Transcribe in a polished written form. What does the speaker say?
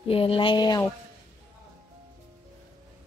Dưa leo.